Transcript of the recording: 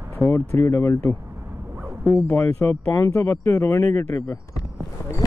4322। ओ भाई साहब 532 रोहिणी की ट्रिप है।